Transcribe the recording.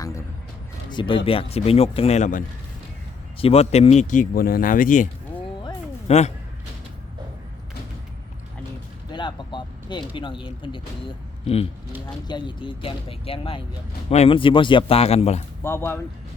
งเถอะสิไปแบกสิไปยกจังได๋ล่ะบัดนี้สิบ่เต็มมีกีกบ่เนอะหน้าเวที โอ้ย ฮะ อันนี้เวลาประกอบเพลงพี่น้องเย็นเพิ่นจะถือ อืม ถือหางเคียงอยู่ถือแกงไปแกงมาอย่างเดียว ไม่มันสิบ่เสียบตากันบ่ล่ะ บ่มัน